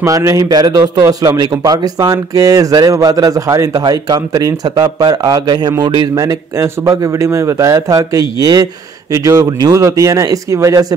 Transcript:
रहीम। प्यारे दोस्तों, अस्सलाम वालेकुम। पाकिस्तान के ज़र मुबादला ज़ख़ाइर इंतहाई कम तरीन सतह पर आ गए हैं मूडीज़। मैंने सुबह के वीडियो में बताया था कि ये जो न्यूज़ होती है ना, इसकी वजह से।